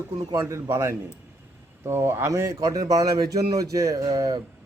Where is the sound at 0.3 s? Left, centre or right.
Right.